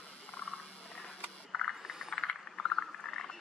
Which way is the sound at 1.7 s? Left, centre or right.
Centre.